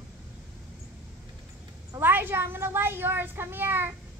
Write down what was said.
Elijah, I'm gonna light yours. Come here.